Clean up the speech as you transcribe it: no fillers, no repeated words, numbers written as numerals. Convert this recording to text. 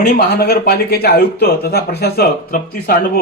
महानगरपालिकेचे आयुक्त तथा प्रशासक तृप्ती सांडभोर.